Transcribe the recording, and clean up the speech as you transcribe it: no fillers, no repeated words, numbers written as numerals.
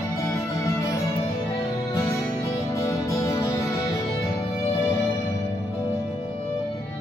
(no speech)